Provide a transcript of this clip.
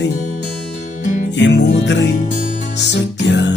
І мудрий суддя.